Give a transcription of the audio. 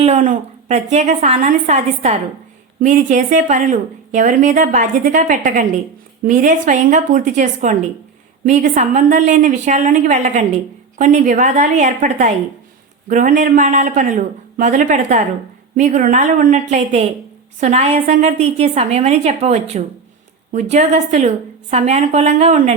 లోనూ ప్రత్యేక స్థానాన్ని సాధిస్తారు. మీరు చేసే పనులు ఎవరి మీద బాధ్యతగా పెట్టకండి. మీరే స్వయంగా పూర్తి చేసుకోండి. మీకు సంబంధం లేని విషయాల్లోనికి వెళ్ళకండి. కొన్ని వివాదాలు ఏర్పడతాయి. గృహ నిర్మాణాల పనులు మొదలు పెడతారు. మీకు రుణాలు ఉన్నట్లయితే సునాయాసంగా తీర్చే సమయమని చెప్పవచ్చు. ఉద్యోగస్తులు సమయానుకూలంగా ఉండండి.